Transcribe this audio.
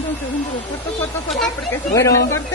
Un segundo, foto, foto, foto, porque es Bueno.